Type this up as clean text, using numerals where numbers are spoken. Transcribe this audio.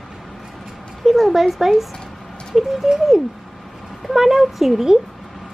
Hello, Buzz Buzz. What are you doing? Come on out, cutie.